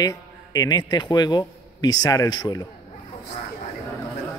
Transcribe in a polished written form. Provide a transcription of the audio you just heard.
En este juego pisar el suelo.